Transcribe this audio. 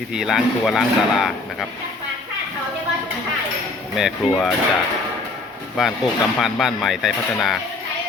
พิธีล้างครัวล้างศาลานะครับ แม่ครัวจาก บ้านโคกสัมพันธ์บ้านใหม่ไทยพัฒนา